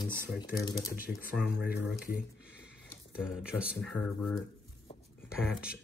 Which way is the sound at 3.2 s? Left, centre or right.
Centre.